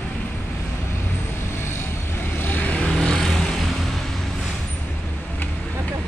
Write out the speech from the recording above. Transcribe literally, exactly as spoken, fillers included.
(no speech)